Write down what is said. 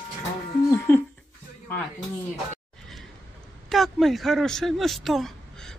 А, это не... Так, мои хорошие, ну что?